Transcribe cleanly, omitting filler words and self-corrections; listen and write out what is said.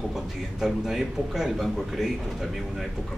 Continental una época, el Banco de Crédito también una época.